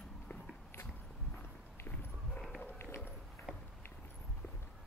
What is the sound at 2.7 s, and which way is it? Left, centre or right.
Run, left.